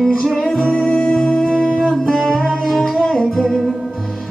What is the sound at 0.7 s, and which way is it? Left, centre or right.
Music, centre.